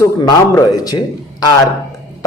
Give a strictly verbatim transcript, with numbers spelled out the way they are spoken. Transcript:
নাম রয়েছে আর।